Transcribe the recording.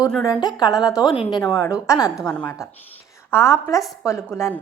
పూర్ణుడు అంటే కళలతో నిండినవాడు అని అర్థం అనమాట. ఆ ప్లస్ పలుకులన్.